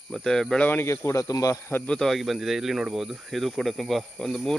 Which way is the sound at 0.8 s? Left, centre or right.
Left.